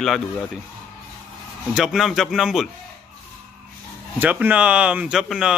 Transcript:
દોરાથી. જપનામ જપનામ બોલ, જપનામ જપનામ.